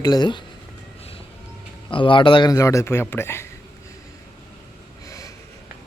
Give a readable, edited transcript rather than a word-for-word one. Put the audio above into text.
లేదు, ఆటో దగ్గర నిలబడిపోయి అప్పుడే.